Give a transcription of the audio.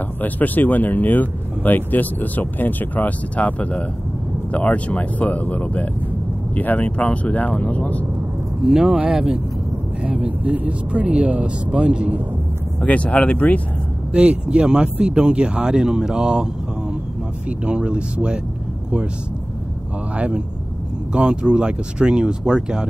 Especially when they're new, like this will pinch across the top of the arch of my foot a little bit. Do you have any problems with that one, those ones? No, I haven't. It's pretty spongy. Okay, so how do they breathe? Yeah, my feet don't get hot in them at all. My feet don't really sweat. Of course, I haven't gone through like a strenuous workout.